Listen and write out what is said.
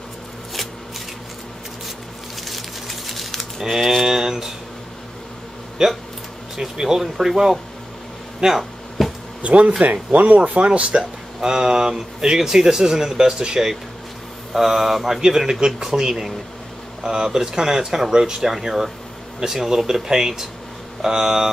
And yep, seems to be holding pretty well. Now, there's one thing, one more final step. As you can see, this isn't in the best of shape. I've given it a good cleaning, but it's kind of roached down here, missing a little bit of paint.